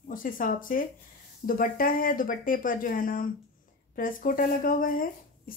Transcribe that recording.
उस हिसाब से दुपट्टा है। दुपट्टे पर जो है ना प्रेस कोटा लगा हुआ है।